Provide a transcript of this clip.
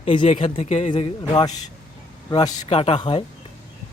এই যে এখান থেকে এই যে রস রস কাটা হয়।